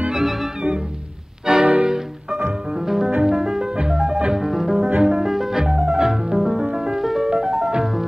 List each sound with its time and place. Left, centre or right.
0.1 s music: centre
1.6 s music: right
3.2 s music: centre